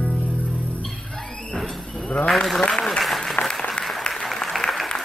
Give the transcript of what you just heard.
Bravo, bravo.